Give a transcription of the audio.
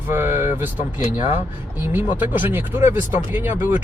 wystąpienia i mimo tego, że niektóre wystąpienia były